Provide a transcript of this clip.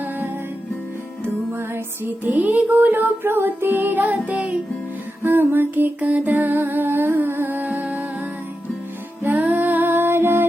তোমার স্মৃতিগুলো প্রতি রাতে আমাকে কাঁদায়। লা।